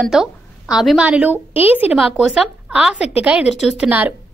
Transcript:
అభిమానులు ఈ సినిమా కోసం ఆసక్తిగా ఎదురుచూస్తున్నారు.